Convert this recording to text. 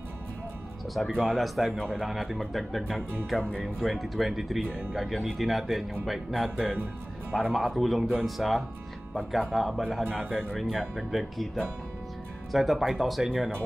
So sabi ko nga last time, no, kailangan natin magdagdag ng income ngayong 2023 and gagamitin natin yung bike natin para makatulong doon sa pagkakaabalahan natin o yun nga, dagdag kita. So ito, pakita ko sa inyo, no,